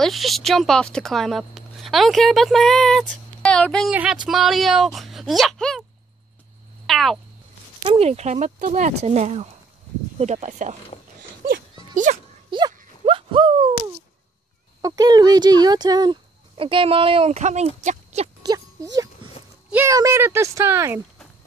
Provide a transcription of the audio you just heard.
Let's just jump off to climb up. I don't care about my hat. I'll bring your hats, Mario. Yahoo! Ow. I'm gonna climb up the ladder now. Hold up, I fell. Yeah, yeah, yeah. Woohoo! Okay, Luigi, your turn. Okay, Mario, I'm coming. Yeah, yeah, yeah, yeah. Yeah, I made it this time.